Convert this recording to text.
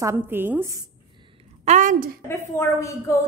Some things. And before we go